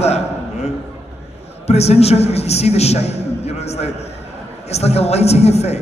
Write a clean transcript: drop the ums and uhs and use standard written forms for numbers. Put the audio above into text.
That, right? But it's interesting because you see the shine, you know, it's like a lighting effect.